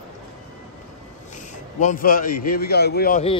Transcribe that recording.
1:30, here we go, we are here.